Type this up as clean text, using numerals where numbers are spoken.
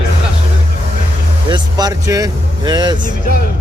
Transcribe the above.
Jest wsparcie? Jest.